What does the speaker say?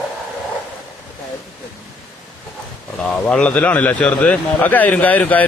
എടാ, വെള്ളത്തിലാണല്ലേ ചെറുത്. ആ കയറും കയറും കയറും.